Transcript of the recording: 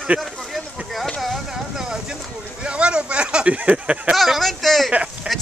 Andar corriendo porque anda haciendo publicidad. Bueno, pero nuevamente.